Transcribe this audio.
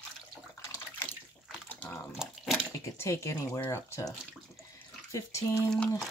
It could take anywhere up to 15,